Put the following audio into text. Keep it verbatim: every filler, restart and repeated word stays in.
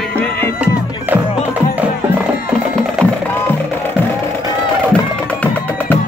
It, it just is wrong.